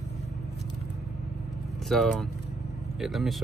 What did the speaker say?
So, yeah, let me show.